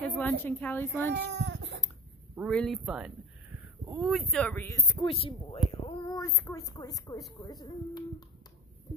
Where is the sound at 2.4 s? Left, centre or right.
Centre.